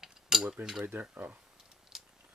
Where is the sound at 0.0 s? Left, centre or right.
Centre.